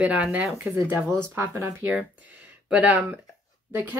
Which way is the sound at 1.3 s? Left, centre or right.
Right.